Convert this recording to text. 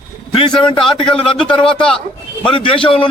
370 article రద్దు తర్వాత మరి దేశంలో.